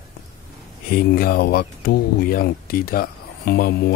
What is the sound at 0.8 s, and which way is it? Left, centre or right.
Speech, left.